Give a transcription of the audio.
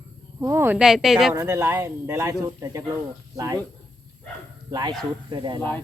โอ้ได้แต่ เก้านั้นได้หลายได้หลายสุดแต่จักโลหลายหลายสุดเคยได้หลาย